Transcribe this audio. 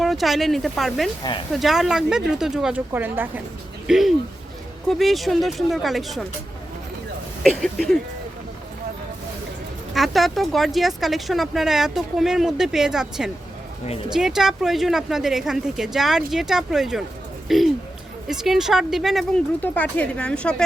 চাইলে নিতে পারবেন। হ্যাঁ। তো যার লাগবে দ্রুত যোগাযোগ করেন। দেখেন খুবই সুন্দর সুন্দর কালেকশন, এত এত গর্জিয়াস কালেকশন আপনারা এত কমের মধ্যে পেয়ে যাচ্ছেন। এই যে। যেটা প্রয়োজন আপনাদের এখান থেকে, যার যেটা প্রয়োজন স্ক্রিনশট দিবেন এবং দ্রুত পাঠিয়ে দিবেন। আমি শপের